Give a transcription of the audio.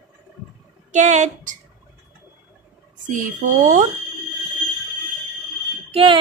Cat. C for cat.